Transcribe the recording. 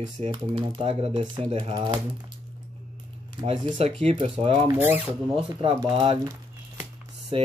Se é para mim não estar agradecendo errado. Mas isso aqui, pessoal, é uma amostra do nosso trabalho.